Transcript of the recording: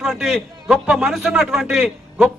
గొప్ప మనసున్నటువంటి గొప్ప.